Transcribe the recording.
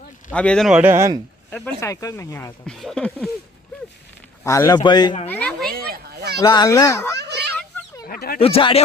આ બે જણ વડે હન. અરે પણ સાયકલ નહીં આવતા. હાલ ને ભાઈ, અલા હાલ ને તું જાડિયા.